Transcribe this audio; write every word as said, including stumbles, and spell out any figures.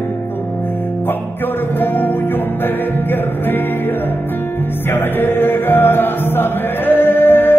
Con qué orgullo me querría si ahora llegara a saber.